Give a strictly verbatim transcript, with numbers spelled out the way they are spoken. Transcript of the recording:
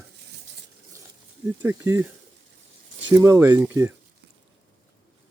І такі чималенькі.